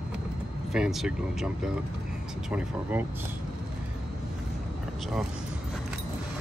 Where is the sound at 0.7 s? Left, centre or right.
Centre.